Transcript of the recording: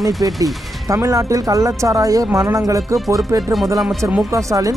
பேட்டி. தமிழ்நாட்டில் கள்ளச்சாராய மரணங்களுக்கு பொறுப்பேற்று முதலமைச்சர் மு.க. ஸ்டாலின்.